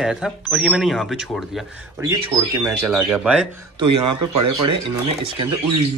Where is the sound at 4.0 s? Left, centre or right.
Right.